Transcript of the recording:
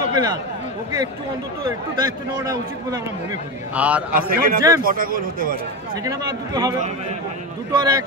Player, ওকে একটু অন্তত একটু দায়িত্ব নেওয়াটা উচিত বলে আমরা মনে করি। আর যেমন জেমস। কটা গোল হতে পারে? সেখানে আবার দুটো হবে, দুটো আর এক।